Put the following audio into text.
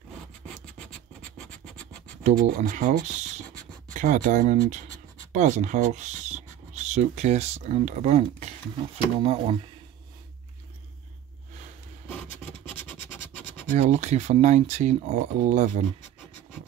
Double and house, car diamond, bars and house, suitcase and a bank. Nothing on that one. We are looking for 19 or 11.